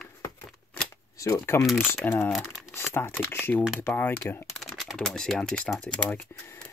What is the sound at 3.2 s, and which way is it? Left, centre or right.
Speech, left.